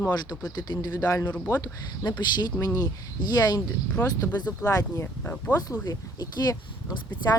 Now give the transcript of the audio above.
Можете оплатити індивідуальну роботу, напишіть мені. Є просто безоплатні послуги, які спеціально.